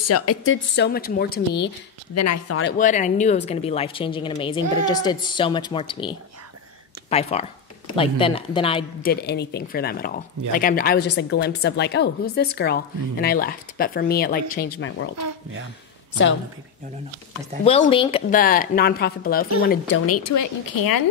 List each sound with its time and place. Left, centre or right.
0.0 s a woman's voice: left
2.1 s speech: left
2.8 s a woman's voice: centre
15.1 s speech: right
17.6 s a woman's voice: centre
20.1 s speech: left